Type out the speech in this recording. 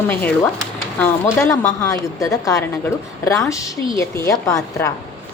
ಹೇಳುವ ಮೊದಲ ಮಹಾಯುದ್ಧದ ಕಾರಣಗಳು, ರಾಷ್ಟ್ರೀಯತೆಯ ಪಾತ್ರ.